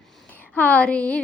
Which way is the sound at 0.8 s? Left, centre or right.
Left.